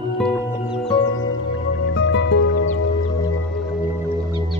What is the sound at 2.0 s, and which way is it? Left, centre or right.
Music, left.